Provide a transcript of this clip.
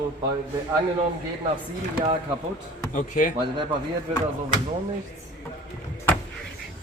Angenommen, geht nach 7 Jahren kaputt, weil repariert wird da sowieso nichts.